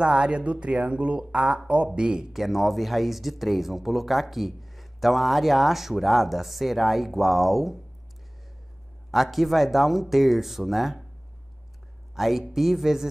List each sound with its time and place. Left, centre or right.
0.0 s speech: centre
2.4 s speech: centre
9.1 s speech: centre
12.2 s speech: centre